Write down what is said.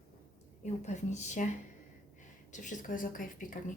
I upewnić się, czy wszystko jest ok w piekarniku.